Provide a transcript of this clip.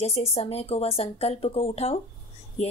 जैसे समय को व संकल्प को उठाओ।